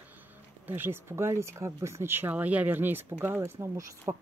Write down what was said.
Даже испугались как бы сначала. Я, вернее, испугалась, но муж успокоился.